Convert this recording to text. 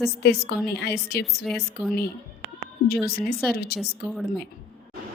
తీసుకొని ice cubes వేసుకొని జ్యూస్ని సర్వ్ చేసుకోవడమే.